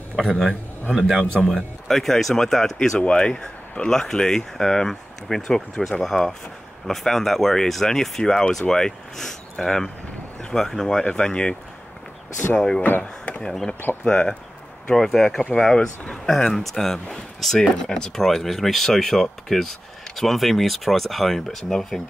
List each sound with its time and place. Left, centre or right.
0.2 s speech: centre
12.5 s speech: centre
12.8 s speech: left
13.4 s speech: centre
14.0 s speech: left
14.9 s speech: centre